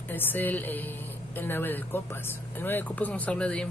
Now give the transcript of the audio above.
Es el 9 de copas. El 9 de copas nos habla de